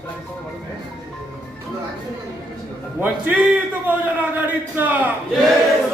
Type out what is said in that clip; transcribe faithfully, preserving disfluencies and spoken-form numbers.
वंचित बहुजन आघाडीचा.